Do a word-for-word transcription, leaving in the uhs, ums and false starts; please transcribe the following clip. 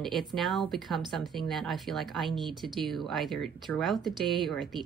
It's now become something that I feel like I need to do either throughout the day or at the